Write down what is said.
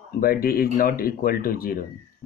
by d is not equal to 0.